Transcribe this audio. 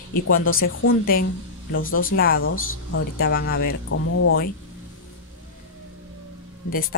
Y cuando se junten los dos lados, ahorita van a ver cómo voy. De esta